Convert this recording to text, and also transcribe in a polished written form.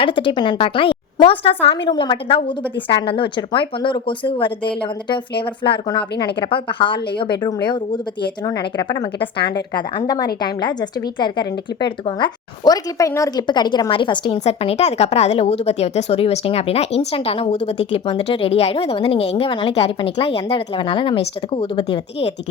அடுத்த டிப் என்னென்னு பார்க்கலாம். மோஸ்ட்டாக சாமி ரூமில் மட்டும்தான் ஊதுபத்தி ஸ்டாண்ட் வந்து வச்சிருப்போம். இப்போ வந்து ஒரு கொசு வருது, இல்லை வந்துட்டு ஃப்ளேவர்ஃபுல்லாக இருக்கணும் அப்படின்னு நினைக்கிறப்ப, இப்போ ஹால்லையோ பெட்ரூம்லையோ ஒரு ஊதுபத்தி ஏற்றணும்னு நினைக்கிறப்ப நம்ம கிட்ட ஸ்டாண்ட் இருக்காது. அந்த மாதிரி டைமில் ஜஸ்ட் வீட்டில் இருக்க ரெண்டு கிளிப் எடுத்துக்கோங்க. ஒரு கிளிப்பை இன்னொரு கிளிப்பு கடிக்கிற மாதிரி ஃபஸ்ட்டு இன்சர்ட் பண்ணிவிட்டு அதுக்கப்புறம் அதில் ஊதுபத்தியை வந்து சொருவி வச்சிட்டிங்க அப்படின்னா இன்ஸ்டன்ட்டான ஊதுபத்தி கிளிப் வந்துட்டு ரெடி ஆகிடும். இதை வந்து நீங்கள் எங்கே வேணாலும் கேரி பண்ணிக்கலாம். எந்த இடத்துல வேணாலும் நம்ம இஷ்டத்துக்கு ஊதுபத்தி வந்து ஏற்றிக்கலாம்.